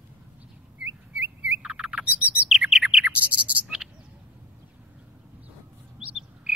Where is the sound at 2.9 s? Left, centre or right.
Centre.